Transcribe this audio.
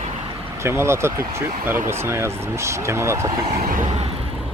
Kemal Atatürkçü arabasına yazdırmış. Kemal Atatürk.